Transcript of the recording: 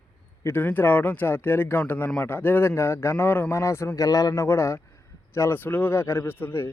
ఇటు నుంచి రావడం చాలా తేలిగ్గా ఉంటుందన్నమాట. అదేవిధంగా గన్నవరం విమానాశ్రయంకి వెళ్ళాలన్నా కూడా చాలా సులువుగా కనిపిస్తుంది.